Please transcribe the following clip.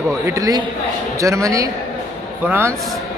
Italy, Germany, France.